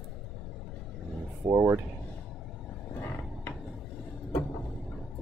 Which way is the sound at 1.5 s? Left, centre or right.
Right.